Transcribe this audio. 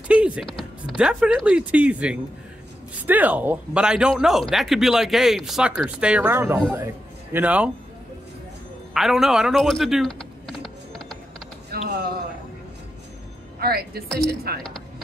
Teasing. It's definitely teasing still, but I don't know. That could be like, hey, sucker, stay around all day. You know? I don't know. I don't know what to do. All right, decision time.